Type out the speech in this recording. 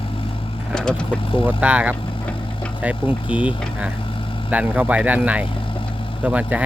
รถขุดคูโบต้าครับ ใช้ปุ้งกี ดันเข้าไปด้านใน เพื่อมันจะ